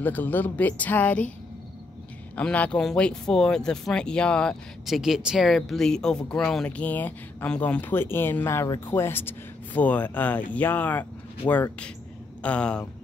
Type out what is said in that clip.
Look a little bit tidy. I'm not going to wait for the front yard to get terribly overgrown again. I'm going to put in my request for yard work.